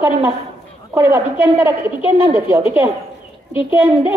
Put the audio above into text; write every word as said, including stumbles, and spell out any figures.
かります。これは利権だらけ、利権なんですよ、利権。利権で。